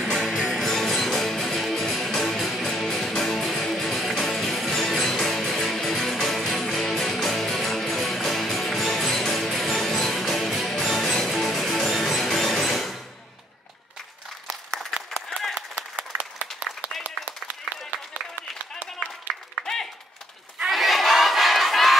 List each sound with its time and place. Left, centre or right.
0.1 s music: centre
14.5 s applause: centre
15.2 s run: centre
16.0 s applause: right
19.6 s a sound: centre
20.7 s crowd: centre